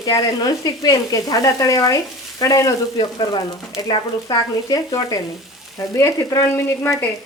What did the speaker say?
ત્યારે nonstick pen કે જાડા તળિયાવાળી કડાઈનો જ ઉપયોગ કરવાનો, એટલે આપણું શાક નીચે ચોટે નહીં. હવે 2થી 3 મિનિટ માટે.